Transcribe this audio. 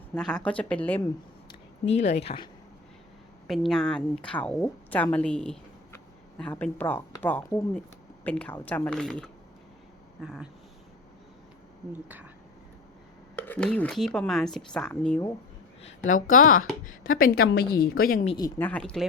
นะคะ ก็จะเป็นเล่ม นี่เลยค่ะ เป็นงานเขาจามรี นะคะ เป็นปลอกหุ้มเป็นเขาจามรี นะคะ นี่ค่ะ นี่อยู่ที่ประมาณ 13 นิ้ว แล้วก็ถ้าเป็นกำมะหยี่ก็ยังมีอีกนะคะ อีกเล่ม